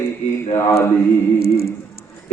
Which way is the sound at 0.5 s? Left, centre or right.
Left.